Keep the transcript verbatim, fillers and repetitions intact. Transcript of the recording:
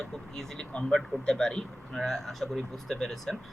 খুব easily convert করতে পারি। আপনারা আশা করি বুঝতে পেরেছেন।